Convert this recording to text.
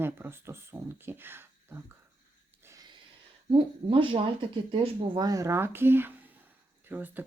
Не про стосунки. Так. Ну, на жаль, таке теж буває, раки. Ось.